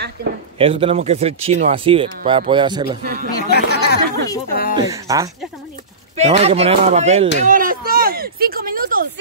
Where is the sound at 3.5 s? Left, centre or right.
Left.